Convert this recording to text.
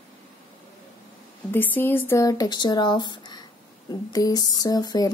This is the texture of this Fair.